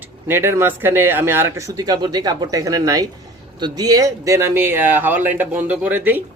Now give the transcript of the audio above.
নেটের মাঝখানে আমি আর একটা সুতি কাপড় দিই, কাপড়টা এখানে নাই, তো দিয়ে দেন আমি হাওয়ার লাইনটা বন্ধ করে দিই।